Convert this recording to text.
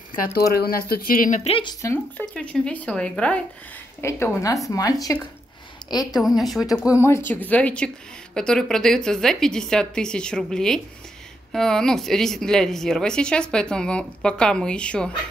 Который у нас тут все время прячется. Ну, кстати, очень весело играет. Это у нас мальчик. Это у нас вот такой мальчик-зайчик, который продается за 50 тысяч рублей. Ну, для резерва сейчас, поэтому пока мы еще